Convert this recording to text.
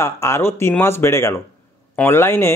আরও 3 মাস বেড়ে গেল। অনলাইনে।